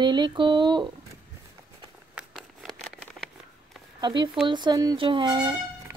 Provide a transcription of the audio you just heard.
करेले को अभी फुल सन जो है।